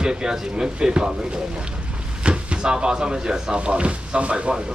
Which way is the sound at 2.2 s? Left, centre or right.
Right.